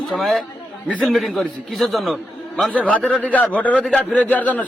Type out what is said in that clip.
সময়ে মিছিল মিটিং করেছি কিসের জন্য? মানুষের ভাতের অধিকার, ভোটের অধিকার ফিরে দেওয়ার জন্য।